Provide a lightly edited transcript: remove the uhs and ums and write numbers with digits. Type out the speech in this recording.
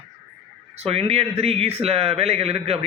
So Indian 3 சில வேலைகள் இருக்குது.